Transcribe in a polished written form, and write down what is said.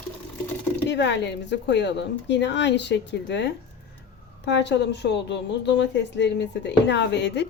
Biberlerimizi koyalım. Yine aynı şekilde parçalamış olduğumuz domateslerimizi de ilave edip